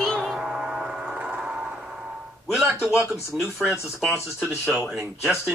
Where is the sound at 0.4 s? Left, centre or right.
Centre.